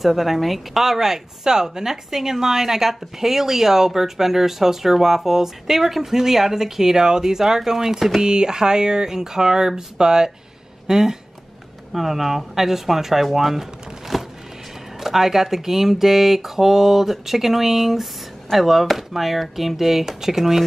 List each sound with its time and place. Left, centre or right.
0.0 s speech: centre